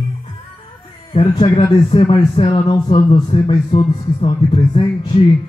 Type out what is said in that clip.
Quero te agradecer, Marcela, não só você, mas todos que estão aqui presentes.